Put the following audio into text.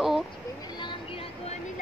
Oh.